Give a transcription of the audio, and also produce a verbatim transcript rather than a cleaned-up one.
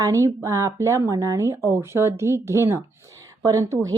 आणि आपल्या मनाने औषधी घेणं. परंतु हे.